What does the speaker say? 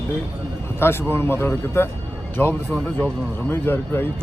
ಹತಾಶೆ ಭಾವನೆ ಮಾತಾಡೋಕ್ಕಿಂತ ಜವಾಬ್ದಾರಿ ಅಂದ್ರೆ ಜವಾಬ್ದಾರಿ. ರಮೇಶ್ ಜಾರಕಿಹೊಳಿ 5.